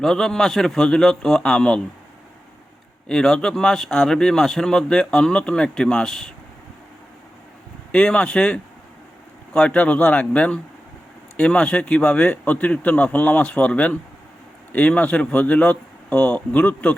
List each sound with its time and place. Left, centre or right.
0.0 s speech: centre
3.1 s speech: centre
7.9 s speech: centre